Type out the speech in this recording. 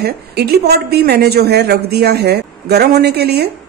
है। इडली पॉट भी मैंने जो है रख दिया है गर्म होने के लिए।